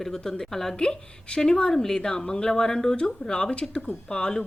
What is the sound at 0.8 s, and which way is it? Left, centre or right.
A woman's voice, centre.